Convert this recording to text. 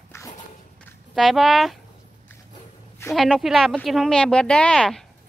ใจบ่ อย่าให้นกพิราบมากินของแม่เบิดเด้อ